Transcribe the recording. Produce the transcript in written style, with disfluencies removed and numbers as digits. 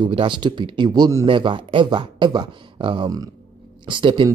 Will be that stupid. He will never, ever, ever step in.